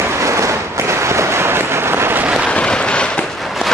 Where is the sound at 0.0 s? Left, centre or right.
Right.